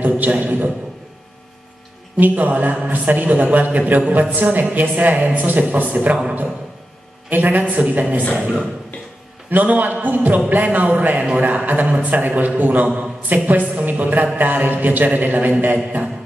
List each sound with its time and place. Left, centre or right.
0.0 s a sound: right
2.1 s a man's voice: right
7.2 s a man's voice: right
9.5 s a man's voice: right